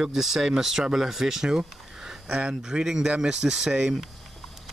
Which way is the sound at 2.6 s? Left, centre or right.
Centre.